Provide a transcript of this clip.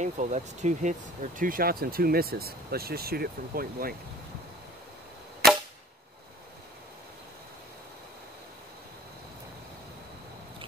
Painful. That's two hits or two shots and two misses. Let's just shoot it from point blank.